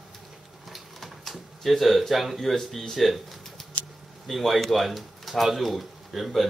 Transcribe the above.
接着将 USB 线另外一端插入原本。